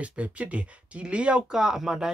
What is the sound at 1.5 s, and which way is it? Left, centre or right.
Speech, centre.